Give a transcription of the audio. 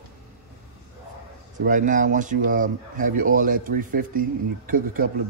So right now, once you have your oil at 350 and you cook a couple of